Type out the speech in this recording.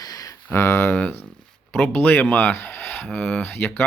Проблема, яка